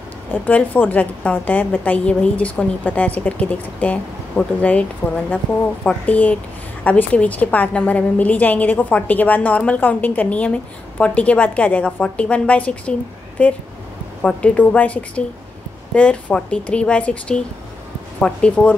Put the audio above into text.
12 4 ज़ा कितना होता है बताइए भाई, जिसको नहीं पता ऐसे करके देख सकते हैं। 4 2 ज़ा 8, 4 1 ज़ा 4, 48। अब इसके बीच के 5 नंबर हमें मिल ही जाएंगे। देखो 40 के बाद नॉर्मल काउंटिंग करनी है हमें। 40 के बाद क्या आ जाएगा, 41/16, फिर 42/60, फिर 43/60, 44।